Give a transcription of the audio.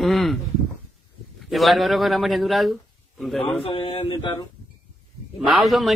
సర్వరోగం రమ్మంటే ఎందుకు రాదు? మాంసం.